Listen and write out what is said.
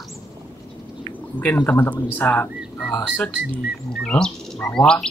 Mungkin teman-teman bisa search di Google bahwa